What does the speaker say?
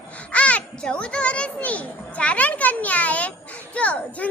આ 14 વર્ષની ચારણ કન્યાએ જો.